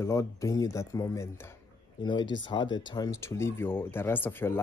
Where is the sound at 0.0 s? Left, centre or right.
Centre.